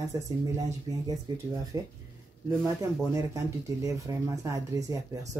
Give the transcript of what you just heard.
Quand ça se mélange bien, qu'est-ce que tu vas faire? Le matin, bonne heure, quand tu te lèves vraiment sans adresser à personne.